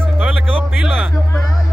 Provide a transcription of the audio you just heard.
Todavía le quedó pila.